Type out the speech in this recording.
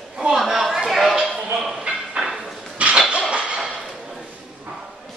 Come on now.